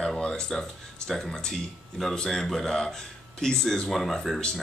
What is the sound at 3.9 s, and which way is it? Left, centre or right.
Speech, centre.